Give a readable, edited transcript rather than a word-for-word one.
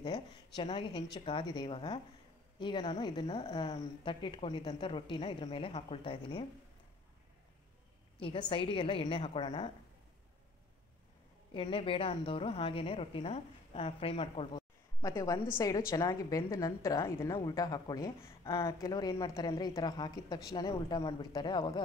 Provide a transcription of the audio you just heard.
ಚೆನ್ನಾಗಿ ಹೆಂಚು ಕಾದಿದೆ ಇವಾಗ. ಈಗ ನಾನು ಇದನ್ನು ತಟ್ಟಿಟ್ಕೊಂಡಿದ್ದಂಥ ರೊಟ್ಟಿನ ಇದ್ರ ಮೇಲೆ ಹಾಕ್ಕೊಳ್ತಾ ಇದ್ದೀನಿ. ಈಗ ಸೈಡಿಗೆಲ್ಲ ಎಣ್ಣೆ ಹಾಕ್ಕೊಳ್ಳೋಣ. ಎಣ್ಣೆ ಬೇಡ ಅಂದವರು ಹಾಗೇ ರೊಟ್ಟಿನ ಫ್ರೈ ಮಾಡ್ಕೊಳ್ಬೋದು. ಮತ್ತು ಒಂದು ಸೈಡು ಚೆನ್ನಾಗಿ ಬೆಂದ ನಂತರ ಇದನ್ನು ಉಲ್ಟಾ ಹಾಕ್ಕೊಳ್ಳಿ. ಕೆಲವ್ರು ಏನು ಮಾಡ್ತಾರೆ ಅಂದರೆ ಈ ಥರ ಹಾಕಿದ ತಕ್ಷಣವೇ ಉಲ್ಟಾ ಮಾಡಿಬಿಡ್ತಾರೆ. ಆವಾಗ.